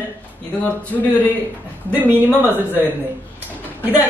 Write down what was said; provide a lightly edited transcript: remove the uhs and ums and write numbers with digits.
ഇത് കുറച്ചുകൂടി ഒരു ഇത് മിനിമം പസിൽസ് വരുന്നത്. ഇത്.